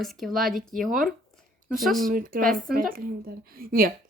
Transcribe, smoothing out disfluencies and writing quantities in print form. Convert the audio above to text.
Владик, Єгор. Ну що ж, Ми відкриваємо п'ять легендарних. Ні.